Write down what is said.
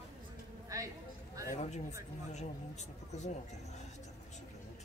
Najbardziej mnie wkurwia, że oni nic nie pokazują tego przeglądu.